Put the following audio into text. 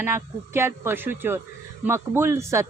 કુખ્યાત પશુચોર મકબૂલ.